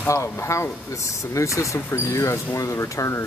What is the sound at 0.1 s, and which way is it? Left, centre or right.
Speech, left.